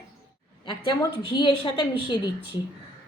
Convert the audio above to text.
এক চামচ ঘি এর সাথে মিশিয়ে দিচ্ছি।